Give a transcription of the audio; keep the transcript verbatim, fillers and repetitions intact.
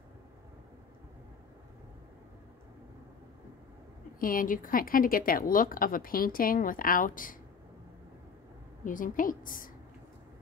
And you kind of get that look of a painting without using paints.